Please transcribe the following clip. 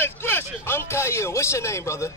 I'm Kyle. What's your name, brother?